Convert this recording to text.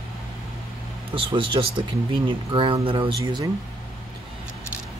This was just the convenient ground that I was using.